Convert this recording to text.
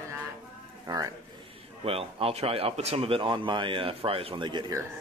All right. Well, I'll try. I'll put some of it on my fries when they get here.